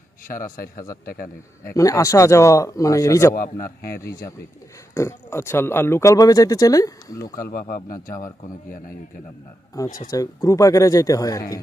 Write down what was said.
4,500 টাকা নেয়। মানে আসা যাওয়া, মানে রিজার্ভ? আসা যাওয়া আপনার, হ্যাঁ, রিজার্ভে। আচ্ছা, আর লোকালভাবে যাইতে চাইলে? লোকাল বাবা আপনার যাওয়ার কোনো গিয়া নাই ওইখানে আপনার। আচ্ছা আচ্ছা, গ্রুপ আকারে যাইতে হয় আর কি। হ্যাঁ।